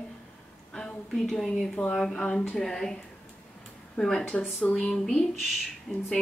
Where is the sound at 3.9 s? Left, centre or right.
Centre.